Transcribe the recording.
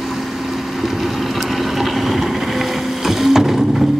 (no speech)